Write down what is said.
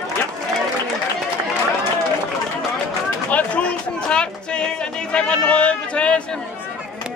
Ja. Og tusind tak til Anita fra Den Røde Cottage.